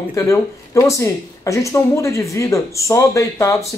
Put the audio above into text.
Entendeu? Então, assim, a gente não muda de vida só deitado, se